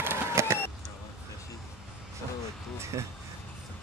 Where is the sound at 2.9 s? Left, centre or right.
Right.